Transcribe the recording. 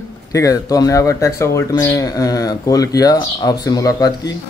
ठीक है, तो हमने आपका टेक्सा वोल्ट में कॉल किया, आपसे मुलाकात की।